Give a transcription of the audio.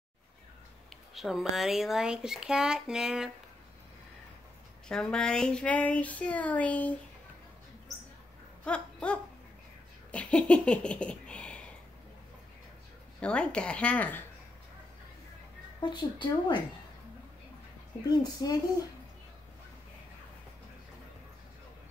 Somebody likes catnip. Somebody's very silly. Oh, oh. You like that, huh? What you doing? You being silly?